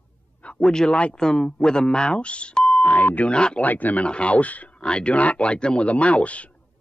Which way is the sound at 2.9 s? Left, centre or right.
Left.